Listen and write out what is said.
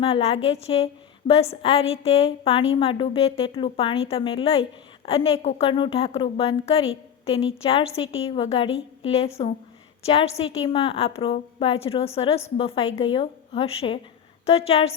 લાગે છે. બસ આ રીતે પાણીમાં ડૂબે તેટલું પાણી તમે લઈ અને કુકરનું ઢાંકણું બંધ કરી તેની 4 સીટી વગાડી લેશું. 4 સીટીમાં આપણો બાજરો સરસ બફાઈ ગયો હશે. તો 4